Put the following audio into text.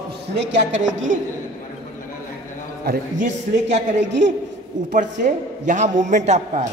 Slay क्या करेगी, अरे ये स्ले क्या करेगी, ऊपर से यहाँ मूवमेंट आपका।